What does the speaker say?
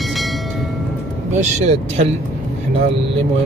باش تحل. حنا اللي مهم.